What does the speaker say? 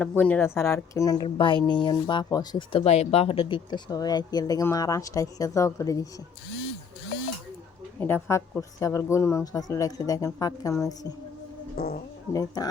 বোনেরা ছাড়া আর কেউ না, ভাই নেই, বাপ অসুস্থ, ভাই বাপটা দেখতে সবাই আইসি, এর লেগে মা রাসটা ইচ্ছা জ করে দিছে। এটা ফাঁক করছে, আবার গরু মাংস আসলে রাখছে, দেখেন ফাঁক কেমন হয়েছে।